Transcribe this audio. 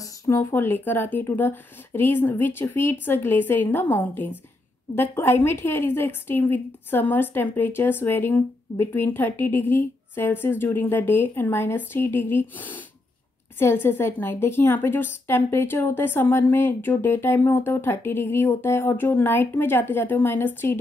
Snowfall लेकर आती है to the region which feeds a glacier in the mountains. The climate here is extreme with summers temperatures varying between 30 degree Celsius during the day and -3 degree Celsius at night. देखिए यहाँ पे जो temperature होता है summer में, जो day time में होता है वो 30 डिग्री होता है और जो नाइट में जाते जाते वो -3।